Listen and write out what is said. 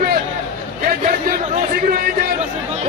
যে চারজন রসিক রয়েছেন।